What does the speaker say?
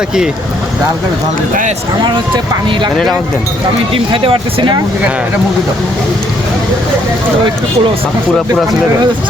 কি? Guys, আমার হচ্ছে পানি লাগবে। এটা আমাকে দেন। আমি ডিম খাইতে পারতেছি না। হ্যাঁ। তো একটু ক্লোজ। পুরা পুরা ছিলে দেন।